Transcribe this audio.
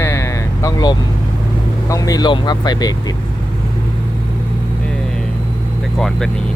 ต้องลม ต้องมีลมครับไฟเบรกติด แต่ก่อนเป็นอย่างนี้